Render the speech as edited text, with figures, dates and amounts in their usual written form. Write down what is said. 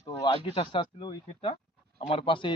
তো আজকে চাষটা আসছিল এই ক্ষেতটা আমার পাশে।